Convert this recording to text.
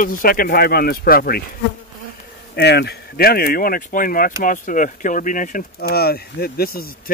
This is the second hive on this property. And Daniel, you want to explain Waxmoths to the Killer Bee Nation? This is